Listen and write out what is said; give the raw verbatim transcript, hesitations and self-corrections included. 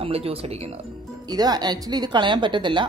നമ്മൾ ജ്യൂസ് അടിക്കുന്നത്. ഇത് ആക്ച്വലി ഇത് കളയാൻ പറ്റത്തില്ല.